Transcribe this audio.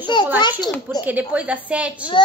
Chocolate 1, porque depois das 7.